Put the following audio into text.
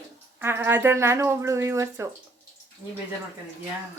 ಅದ್ರಲ್ಲಿ ನಾನು ಒಬ್ಳು ವ್ಯೂವರ್ಸು. ನೀ ಬೇಜಾರು ಮಾಡ್ಕೊಂಡಿದ್ಯಾ?